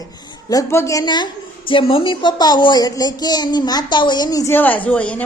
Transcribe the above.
લગભગ એના જે મમ્મી પપ્પા હોય, એટલે કે એની માતા હોય, એની જેવા જ હોય એને.